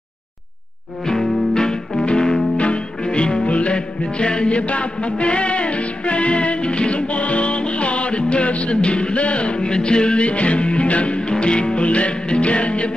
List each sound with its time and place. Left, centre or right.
1.0 s music: centre
2.5 s music: left